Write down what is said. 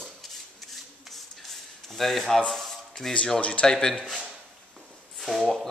And there you have kinesiology taping for